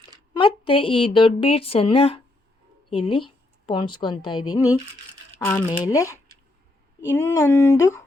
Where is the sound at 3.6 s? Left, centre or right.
Centre.